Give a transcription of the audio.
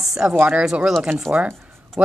Of water is what we're looking for.